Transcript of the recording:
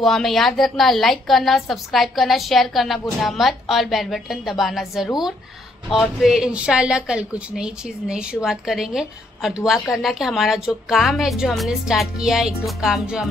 दुआ में याद रखना, लाइक करना, सब्सक्राइब करना, शेयर करना भूलना मत और बेल बटन दबाना ज़रूर। और फिर इंशाल्लाह कल कुछ नई चीज़, नई शुरुआत करेंगे। और दुआ करना कि हमारा जो काम है, जो हमने स्टार्ट किया है, एक दो काम जो हम।